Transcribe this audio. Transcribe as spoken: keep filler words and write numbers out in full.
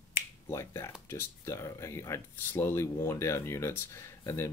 Like that. Just uh, I'd slowly worn down units and then.